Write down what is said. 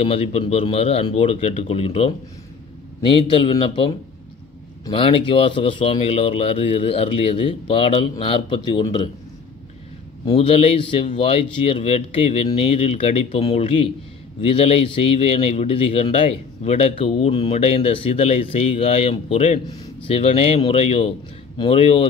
மதிப்பெண் பெறுமாறு அன்போடு கேட்டுக்கொள்கின்றோம். நீத்தல் விண்ணப்பம் மாணிக்கவாசக சுவாமிகள் அவர்கள் அருளியது. பாடல் 41. முதலை செவ்வாய்ச்சியர் வேட்கை வெந்நீரில் கடிப்ப மூழ்கி விதலை செய்வேனை விடுதி கண்டாய் விடக்கு ஊன் மிடைந்த சிதலை செய்காயம் புரேன் சிவனே முறையோ முறையோ.